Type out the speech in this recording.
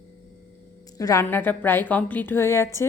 রান্নাটা প্রায় কমপ্লিট হয়ে গেছে।